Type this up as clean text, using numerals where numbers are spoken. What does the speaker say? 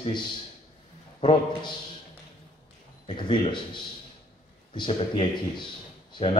Της πρώτης εκδήλωσης της επαιτειακής σε